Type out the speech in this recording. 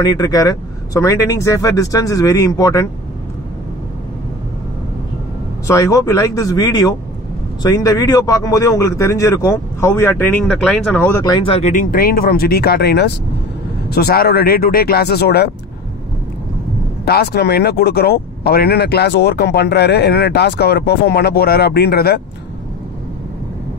பண்ணிட்டு இருக்காரு. So maintaining safer distance is very important. So I hope you like this video. So இந்த video பார்க்கும்போதே உங்களுக்கு தெரிஞ்சிருக்கும் how we are training the clients and how the clients are getting trained from City Car Trainers. So சாரோட day to day கிளாஸஸோட task நம்ம என்ன கொடுக்குறோம், அவர் என்னென்ன class over come பண்ணுறாரு, என்னென்ன டாஸ்க் அவர் பெர்ஃபார்ம் பண்ண போறாரு அப்படின்றத.